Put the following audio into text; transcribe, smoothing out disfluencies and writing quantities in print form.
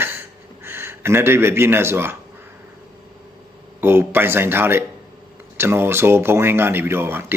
အနက်အဓိပ္ပာယ်ပြည့်နှက်စွာကိုပိုင်ဆိုင်ထားတဲ့ကျွန်တော်စောဖုံးဟင်းကနေပြီးတော့။